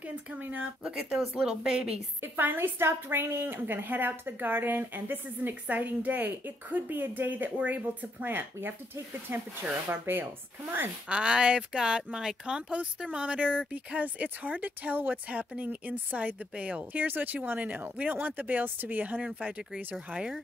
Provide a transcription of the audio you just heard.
Pumpkins coming up. Look at those little babies. It finally stopped raining. I'm gonna head out to the garden, and this is an exciting day. It could be a day that we're able to plant. We have to take the temperature of our bales. Come on. I've got my compost thermometer because it's hard to tell what's happening inside the bales. Here's what you want to know. We don't want the bales to be 105 degrees or higher.